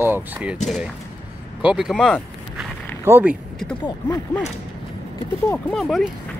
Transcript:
Dogs here today. Kobe, come on. Kobe, get the ball. Come on, come on. Get the ball. Come on, buddy.